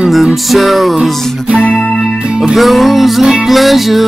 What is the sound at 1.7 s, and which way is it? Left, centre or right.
Music, centre.